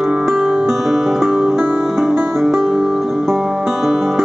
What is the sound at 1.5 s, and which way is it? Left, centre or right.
Music, centre.